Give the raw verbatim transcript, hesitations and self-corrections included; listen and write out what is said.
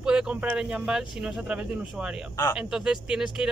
Puede comprar en Yanbal si no es a través de un usuario. Ah. Entonces tienes que ir.